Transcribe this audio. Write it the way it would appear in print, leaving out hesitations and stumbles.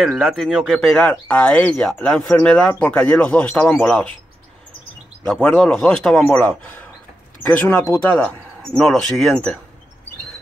Él le ha tenido que pegar a ella la enfermedad porque allí los dos estaban volados. ¿De acuerdo? Los dos estaban volados. ¿Qué es una putada? No, lo siguiente.